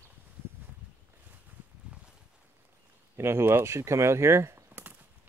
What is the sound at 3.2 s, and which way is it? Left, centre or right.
Speech, right.